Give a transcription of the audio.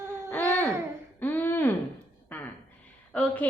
โอเค